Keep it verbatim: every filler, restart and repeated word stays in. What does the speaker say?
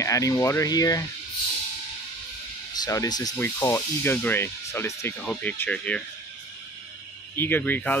Adding water here. So this is we call Eagle Gray. So let's take a whole picture here. Eagle Gray color.